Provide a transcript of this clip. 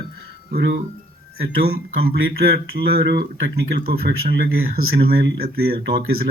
ഒരു ഏറ്റവും കംപ്ലീറ്റ് ആയിട്ടുള്ള ഒരു ടെക്നിക്കൽ പെർഫെക്ഷനിലേക്ക് സിനിമയിൽ എത്തിയ, ടോക്കീസിൽ.